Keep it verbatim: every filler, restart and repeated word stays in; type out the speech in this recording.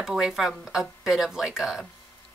Away from a bit of like a